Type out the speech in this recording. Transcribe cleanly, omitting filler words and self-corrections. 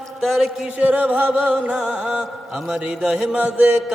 তার কিসের ভাবনা, আমার হৃদয় মাঝে।